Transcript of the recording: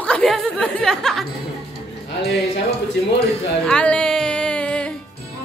Muka biasa saja. Ale, siapa Fujimori itu, Ale? Ale.